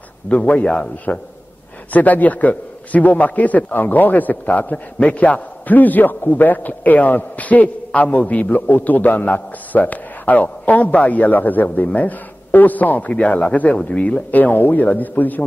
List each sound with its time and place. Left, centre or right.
0.3 s a man's voice: left
1.9 s a man's voice: left
14.3 s a man's voice: left